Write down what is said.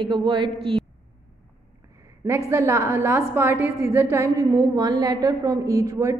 Make a word key. Next, the last part is scissor time. Remove one letter from each word.